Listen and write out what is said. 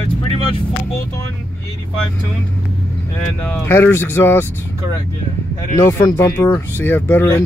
It's pretty much full bolt-on E85 tuned, and headers, exhaust. Correct, yeah. Headers, no front bumper, so you have better